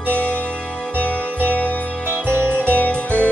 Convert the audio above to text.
(no speech)